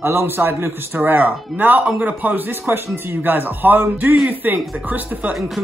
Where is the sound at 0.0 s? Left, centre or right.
Right.